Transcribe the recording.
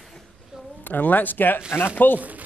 And let's get an apple.